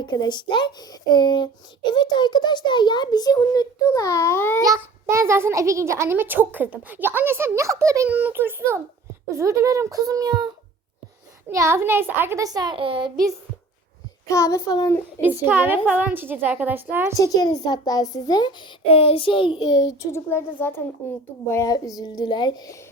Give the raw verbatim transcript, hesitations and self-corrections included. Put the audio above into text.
Arkadaşlar. Ee, evet arkadaşlar ya, bizi unuttular. Ya ben zaten eve gelince anneme çok kızdım. Ya anne, sen ne hakla beni unutursun? Özür dilerim kızım ya. Ya neyse arkadaşlar, e, biz Kahve falan içeceğiz. biz Kahve falan içeceğiz arkadaşlar. Çekeriz hatta size. Ee, şey e, çocukları da zaten unuttuk, bayağı üzüldüler.